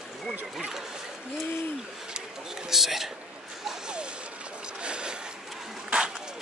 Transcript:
Let's get this side.